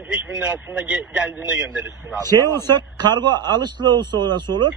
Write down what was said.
3000 lirasını da geldiğinde gönderirsin abi. Şey olsa kargo alışlı olsa nasıl olur?